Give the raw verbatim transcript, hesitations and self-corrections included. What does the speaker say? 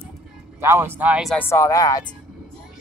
That was nice. I saw that.